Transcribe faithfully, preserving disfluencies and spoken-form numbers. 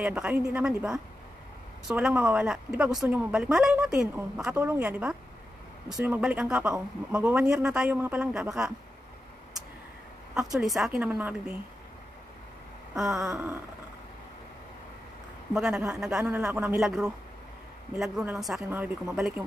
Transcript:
Ba kayo? Hindi naman, di ba? So, walang mawawala. Di ba gusto niyo mabalik? Malay natin. Oh, makatulong yan, di ba? Gusto niyo magbalik ang kapa, oh. Mag one year na tayo, mga palangga. Baka, actually, sa akin naman, mga bibi, ah, uh, baga, nag, nag-ano na lang ako ng milagro. Milagro na lang sa akin, mga bibi, kung mabalik yung